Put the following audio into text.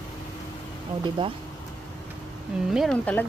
O, di ba? Meron talaga.